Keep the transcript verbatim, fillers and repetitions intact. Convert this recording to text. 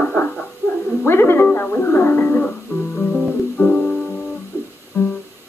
Wait a minute now, wait a minute.